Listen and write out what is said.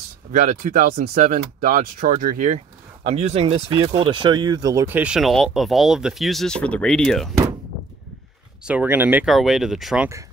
I've got a 2007 Dodge Charger here. I'm using this vehicle to show you the location of all of the fuses for the radio. So we're gonna make our way to the trunk.